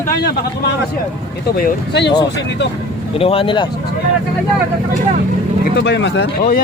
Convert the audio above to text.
Tayo niya, baka tumakas yan. Ito ba yun? Saan yung susi nito? Kinuha nila. Ito ba yung master? Oh, yan.